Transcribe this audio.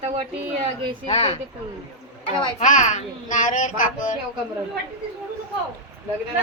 आता वटी घेशील ते पूर्ण. हा, नारळ, कापड. लग्न.